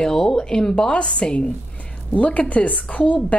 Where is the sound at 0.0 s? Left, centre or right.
Centre.